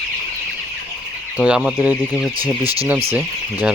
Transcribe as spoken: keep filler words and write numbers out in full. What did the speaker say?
তো আমাদের এইদিকে হচ্ছে বৃষ্টি নামছে, যার।